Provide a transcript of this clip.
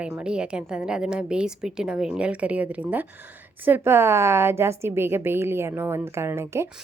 ಮಾಡಿ. ಯಾಕೆ ಅಂತಂದರೆ ಅದನ್ನು ಬೇಯಿಸ್ಬಿಟ್ಟು ನಾವು ಎಣ್ಣೆಯಲ್ಲಿ ಕರಿಯೋದ್ರಿಂದ ಸ್ವಲ್ಪ ಜಾಸ್ತಿ ಬೇಗ ಬೇಯಲಿ ಅನ್ನೋ ಒಂದು ಕಾರಣಕ್ಕೆ.